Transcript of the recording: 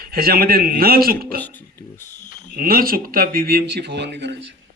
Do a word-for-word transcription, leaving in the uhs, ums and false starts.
ह्याच्यामध्ये न चुकता न चुकता बी व्ही एमची फवारणी करायची.